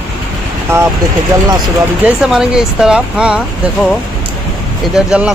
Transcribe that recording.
आप देखें जलना शुरू, अभी जैसे मारेंगे इस तरह, हाँ देखो इधर जलना।